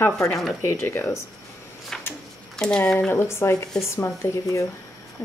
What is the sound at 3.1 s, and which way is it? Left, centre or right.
Speech, left.